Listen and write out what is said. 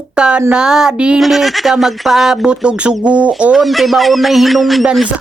Kana dili ka magpaabot og suguon kay mao nay hinungdan sa.